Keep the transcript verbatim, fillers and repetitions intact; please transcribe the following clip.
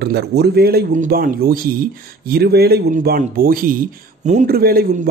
இருந்தார். ஒரு வேளை உண்பான் யோகி, இருவேளை உண்பான் போகி, மூன்று வேளை உண்பான்.